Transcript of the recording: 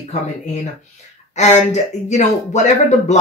Coming in. And, you know, whatever the block.